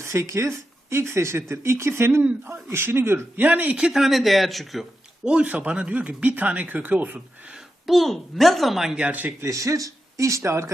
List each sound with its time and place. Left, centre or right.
0.0 s speech: right; by 4.9 s centre
5.2 s speech: centre
7.5 s a woman's voice: centre
9.0 s speech: right
9.4 s speech: right